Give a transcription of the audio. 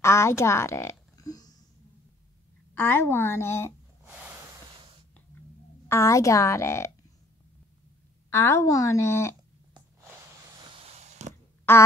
I got it. I want it. I got it. I want it.